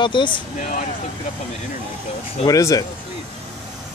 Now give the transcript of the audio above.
About this? No, I just looked it up on the internet though. So. What is it?